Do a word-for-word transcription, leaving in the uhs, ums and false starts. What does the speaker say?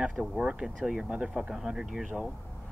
Have to work until you're motherfucking a hundred years old?